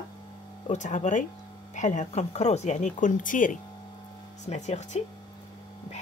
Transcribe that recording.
وتعبري بحال هكا مكروز، يعني يكون متيري. سمعتي أختي؟